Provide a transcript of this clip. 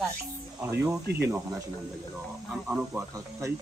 楊貴妃の話なんだけど、あの子はたった一